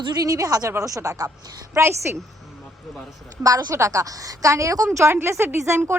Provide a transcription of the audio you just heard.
মজুরি নিবে 1200 টাকা। প্রাইসিং মাত্র 1200 টাকা। 1200 টাকা। কারণ এরকম জয়েন্টলেসের ডিজাইন করে।